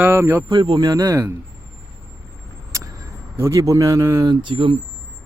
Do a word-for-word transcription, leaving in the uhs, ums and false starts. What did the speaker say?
다음 옆을 보면은 여기 보면은 지금.